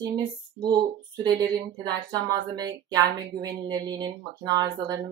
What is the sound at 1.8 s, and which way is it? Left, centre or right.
Speech, centre.